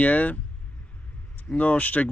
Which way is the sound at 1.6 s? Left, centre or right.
Left.